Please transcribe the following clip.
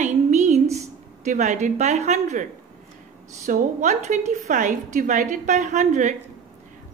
Means divided by 100. So 125 divided by 100.